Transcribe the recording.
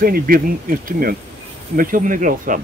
Без инструмента. На чем он играл сам?